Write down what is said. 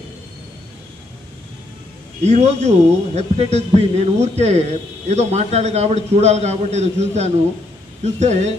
ఈరోజు hepatitis B నేను ఊరికే ఏదో మాట్లాడాలి కాబట్టి చూడాలి కాబట్టి ఏదో చూశాను. చూస్తే.